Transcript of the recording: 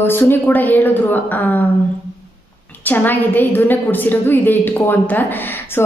ಸುನಿ ಕೂಡ ಹೇಳಿದ್ರು, ಚೆನ್ನಾಗಿದೆ, ಇದನ್ನೇ ಕೊಡ್ಸಿರೋದು, ಇದೇ ಇಟ್ಕೋ ಅಂತ. ಸೊ.